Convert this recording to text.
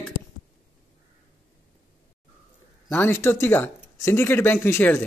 ನಾನಿಷ್ಟೊತ್ತಿಗ syndicate bank ವಿಷಯ ಹೇಳಿದೆ.